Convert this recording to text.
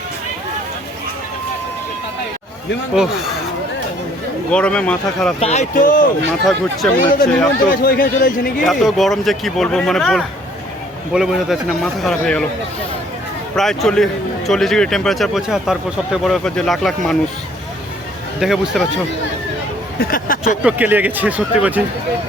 ও গরমে মাথা খারাপ হয়ে গেল। মাথা ঘুরছে মনে হচ্ছে, এত গরম যে কি বলবো, মানে বলে বোঝাতে পারছি না, মাথা খারাপ হয়ে গেল। প্রায় 40 ডিগ্রি টেম্পারেচার পড়ছে। আর তারপর সবথেকে বড় ব্যাপার যে লাখ লাখ মানুষ, দেখে বুঝতে পারছো চোখ টোক কেলিয়ে গেছে, সত্যি বলছি।